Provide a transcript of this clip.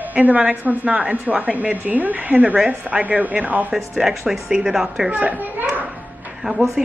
And then my next one's not until I think mid-June, and the rest I go in office to actually see the doctor. So we'll see.